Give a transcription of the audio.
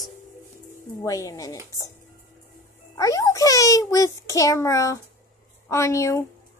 Wait a minute. Are you okay with camera on you?